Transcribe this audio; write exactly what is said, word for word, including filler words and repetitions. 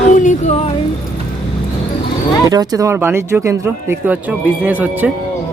এটা হচ্ছে তোমার বাণিজ্য কেন্দ্র, দেখতে পাচ্ছ বিজনেস হচ্ছে।